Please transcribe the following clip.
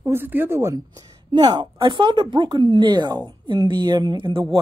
Or was it the other one? Now, I found a broken nail in the